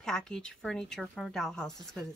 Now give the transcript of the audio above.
package furniture from Dollhouses because